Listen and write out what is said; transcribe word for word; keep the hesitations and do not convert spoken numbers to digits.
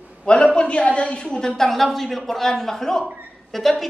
Walaupun dia ada isu tentang lafzi bil Quran makhluk, tetapi